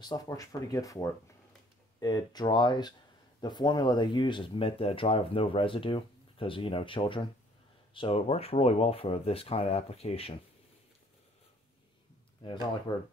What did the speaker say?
This stuff works pretty good for it. It dries. The formula they use is meant to dry with no residue because, you know, children. So it works really well for this kind of application. And it's not like we're